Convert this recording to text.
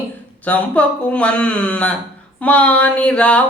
చంపకుమన్న మాని.